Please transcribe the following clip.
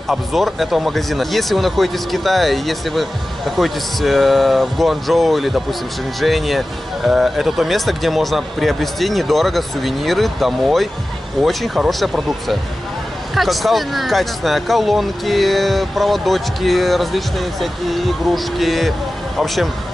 Обзор этого магазина. Если вы находитесь в Китае, если вы находитесь в Гуанчжоу или, допустим, в Шэньчжэне, это то место, где можно приобрести недорого сувениры домой. Очень хорошая продукция. Качественная. Качественная. Колонки, проводочки, различные всякие игрушки. В общем,